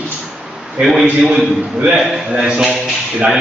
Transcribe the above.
可以问一些问题，对不对？来说，给大家。